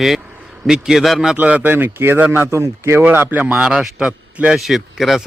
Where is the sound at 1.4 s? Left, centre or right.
Right.